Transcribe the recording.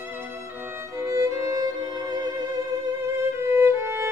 (no speech)